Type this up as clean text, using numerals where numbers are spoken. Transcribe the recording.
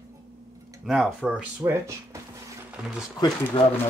Now for our switch, let me just quickly grab another.